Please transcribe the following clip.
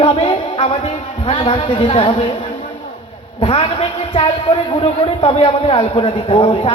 হবে? আমাদের ধান ভাঙতে যেতে হবে। ধান ভেঙে চাল করে গুঁড়ো করে তবে আমাদের আলপনা দিতে হবে।